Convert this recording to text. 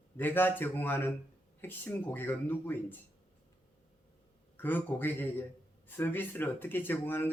내가 제공하는 핵심 고객은 누구인지, 그 고객에게 서비스를 어떻게 제공하는